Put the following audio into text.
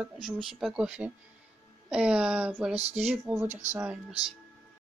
Je me suis pas coiffé. Et voilà, c'était juste pour vous dire ça et merci.